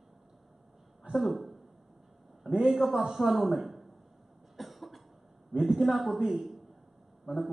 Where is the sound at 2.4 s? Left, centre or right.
Right.